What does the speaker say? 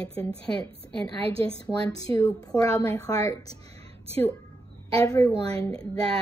It's intense, and I just want to pour out my heart to everyone.